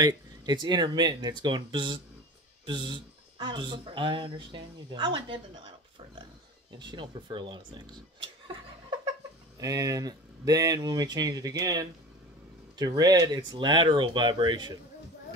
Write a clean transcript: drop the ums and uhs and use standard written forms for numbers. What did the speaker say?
It's intermittent. It's going bzz, bzz, bzz. I don't prefer that. I understand you don't. I want them to know I don't prefer that. And she don't prefer a lot of things. And then when we change it again to red, it's lateral vibration.